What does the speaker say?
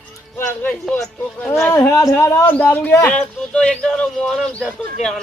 મગજનું હતું કરી નાખ. હેડ હેડ આમ દારૂડિયા. તું તો એક દાડો મોહરમ જતો જ રહેવાનો.